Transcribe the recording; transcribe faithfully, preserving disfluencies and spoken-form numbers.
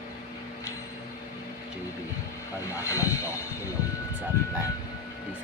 J B. Kalma ako lang to. Hello, what's up, man? Peace.